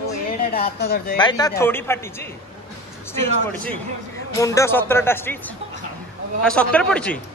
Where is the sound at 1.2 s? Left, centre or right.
Centre.